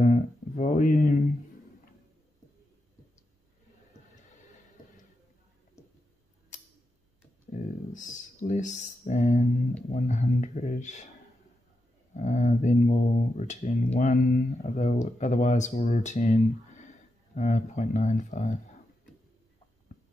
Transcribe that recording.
Volume is less than 100, then we'll return 1, otherwise we'll return 0.95.